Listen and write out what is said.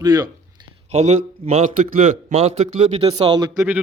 Halı mantıklı, mantıklı bir de sağlıklı bir de.